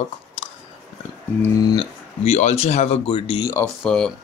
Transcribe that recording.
We also have a goodie of